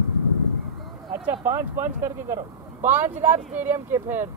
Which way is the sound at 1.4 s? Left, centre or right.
Right.